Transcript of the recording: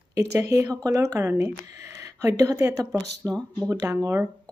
এতিয়া সেইসকলৰ কাৰণে সদ্যহতে এটা প্ৰশ্ন বহুত ডাঙৰ।